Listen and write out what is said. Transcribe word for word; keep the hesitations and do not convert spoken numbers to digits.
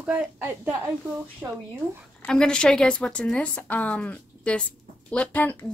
I, that I will show you. I'm going to show you guys what's in this. Um, this lip pen.